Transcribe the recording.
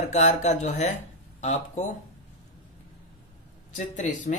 प्रकार का जो है आपको चित्र इसमें।